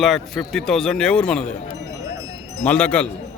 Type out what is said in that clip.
2,50,000. ఏ ఊరు మనది? మల్దకల్.